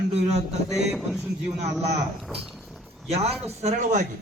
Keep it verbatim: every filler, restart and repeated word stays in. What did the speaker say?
ಇರುವಂತದ್ದೇ ಮನುಷ್ಯನ ಜೀವನ ಅಲ್ಲ. ಯಾರು ಸರಳವಾಗಿ.